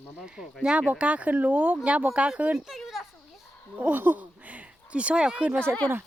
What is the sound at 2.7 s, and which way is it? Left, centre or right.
Speech, centre.